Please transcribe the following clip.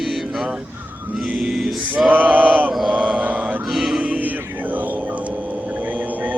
Ні слава, ні воля.